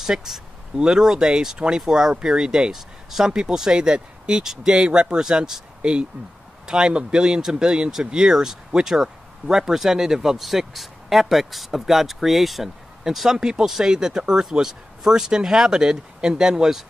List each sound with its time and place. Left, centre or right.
0.0 s speech: centre